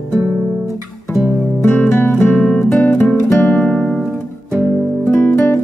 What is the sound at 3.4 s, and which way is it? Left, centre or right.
Music, left.